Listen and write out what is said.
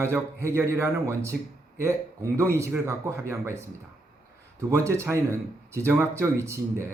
해결이라는 원칙의 공동인식을 갖고 합의한 바 있습니다. 두 번째 차이는 지정학적 위치인데,